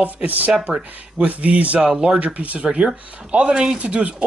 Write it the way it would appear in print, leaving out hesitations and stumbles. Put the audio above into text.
Is separate with these larger pieces right here. All that I need to do is